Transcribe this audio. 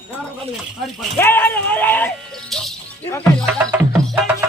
ஏய், ஏய், ஏய், ஏய். உக்காரு, உக்காரு. ஏய்.